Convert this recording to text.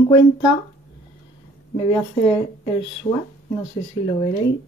Cuenta, me voy a hacer el swatch, no sé si lo veréis.